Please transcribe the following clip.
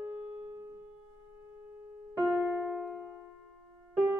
(no speech)